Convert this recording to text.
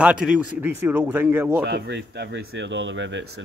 Had to reseal the whole thing, get water. So I've resealed all the rivets.